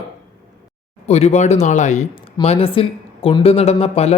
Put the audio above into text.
ഒരുപാട് നാളായി മനസ്സിൽ കൊണ്ടുനടന്ന പല